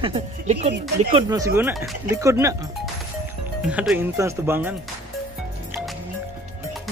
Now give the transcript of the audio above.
Likod, likod mo siguro na. Likod na. Nado entrance tubangan.